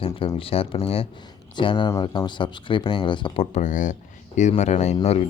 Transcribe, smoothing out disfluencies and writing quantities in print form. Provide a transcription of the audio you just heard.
And family share பண்ணுங்கள். சேனலை மறக்காமல் சப்ஸ்கிரைப் பண்ணி எங்களை சப்போர்ட் பண்ணுங்கள். இது மாதிரியான இன்னொரு.